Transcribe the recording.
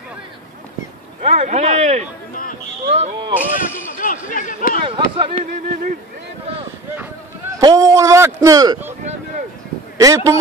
Hej! Kom igen, Hassan, in, in, in, in! På målvakt nu! In på.